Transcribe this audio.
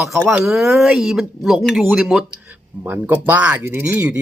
เขาว่าเอ้ยมันหลงอยู่ในหมด มันก็บ้าอยู่ในนี้อยู่ดี